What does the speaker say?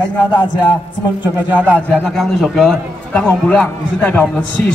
见到大家，这么久没有见到大家，那刚刚那首歌《当仁不让》也是代表我们的气。